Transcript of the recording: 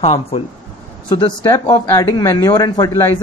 harmful. So the step of adding manure and fertilizer